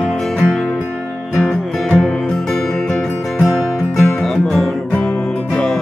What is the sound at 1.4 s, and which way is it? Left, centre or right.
Music, centre.